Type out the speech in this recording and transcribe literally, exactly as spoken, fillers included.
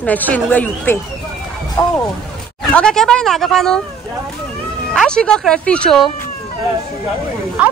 Machine where you pay. Oh. Okay, ka ebe anyị na-agakwanụ? I should go crayfish o.